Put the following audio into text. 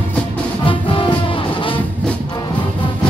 (no speech)